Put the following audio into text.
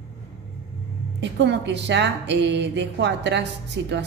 Es como que ya dejó atrás situaciones.